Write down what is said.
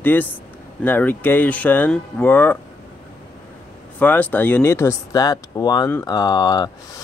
This navigation work. First, you need to set one.